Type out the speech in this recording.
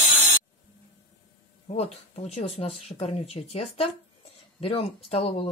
Вот, получилось у нас шикарнючее тесто. Берем столовую